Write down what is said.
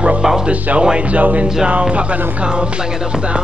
Up off the show, ain't joking, Jones. Popping them cones, slinging them stones.